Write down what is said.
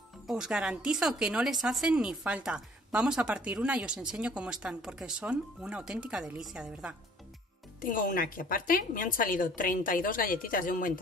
Os garantizo que no les hacen ni falta. Vamos a partir una y os enseño cómo están, porque son una auténtica delicia, de verdad. Tengo una aquí aparte, me han salido 32 galletitas de un buen